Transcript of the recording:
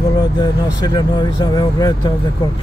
Trebalo da je naseljeno izvan, evo gledajte ovde koliko.